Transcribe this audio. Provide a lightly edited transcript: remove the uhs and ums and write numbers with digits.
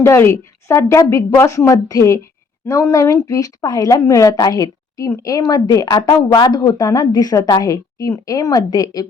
मंडळी, सध्या बिग बॉसमध्ये नवनवीन ट्विस्ट पाहायला मिळत आहेत. टीम एमध्ये आता वाद होताना दिसत आहे. टीम एमध्ये.